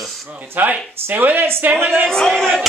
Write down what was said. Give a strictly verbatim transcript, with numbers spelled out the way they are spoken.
Get tight. Stay with it. Stay with it. Stay with it.